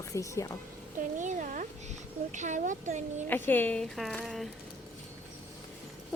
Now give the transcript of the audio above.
สีเขียว ตัวนี้เหรอหนูทายว่าตัวนี้นะ โอเคค่ะ